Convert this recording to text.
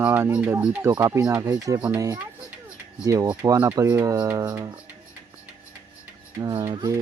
ઉનાળાની અંદર દૂધ તો કાપી નાખે છે, પણ એ જે ઓફવાના જે.